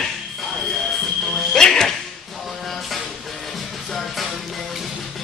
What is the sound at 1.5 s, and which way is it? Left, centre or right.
Music, centre.